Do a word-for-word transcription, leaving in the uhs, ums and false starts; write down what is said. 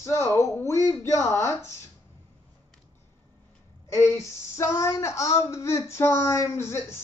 So we've got a Sign of the Times.